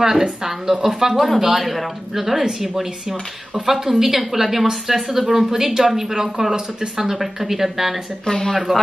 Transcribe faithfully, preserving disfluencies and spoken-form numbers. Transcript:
Ancora testando. Ho fatto un Buon odore video. Però. L'odore sì, è buonissimo. Ho fatto un video in cui l'abbiamo stressato per un po' di giorni, però ancora lo sto testando per capire bene se promuoverlo.